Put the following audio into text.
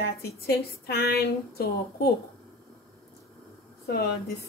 That it takes time to cook. So this.